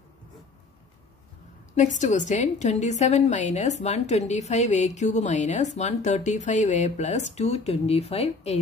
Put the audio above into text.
Next question, 27 minus 125a cube minus 135a plus 225a.